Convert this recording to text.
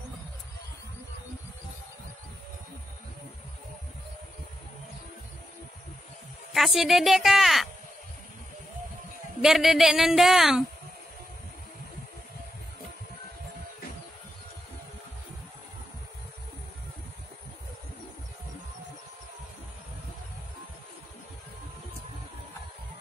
Kasih Dedek, Kak. Biar Dedek nendang.